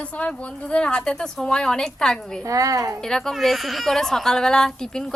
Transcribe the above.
সময় বন্ধুদের হাতে তো সময় অনেক থাকবে। হ্যাঁ, এরকম রেসিপি করে সকালবেলা টিফিন।